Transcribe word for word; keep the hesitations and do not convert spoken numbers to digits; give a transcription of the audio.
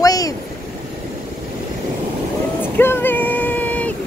Wave! It's coming!